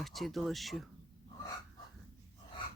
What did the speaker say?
Bahçeyi dolaşıyor.